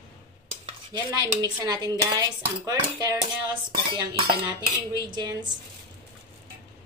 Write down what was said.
Yan na, imimix na natin guys ang corn kernels, pati ang iba nating ingredients.